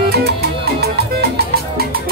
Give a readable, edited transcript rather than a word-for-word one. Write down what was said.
(no speech)